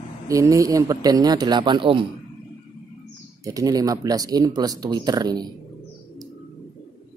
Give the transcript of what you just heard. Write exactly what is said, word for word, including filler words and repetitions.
Ini impedannya delapan ohm. Jadi ini lima belas in plus tweeter ini.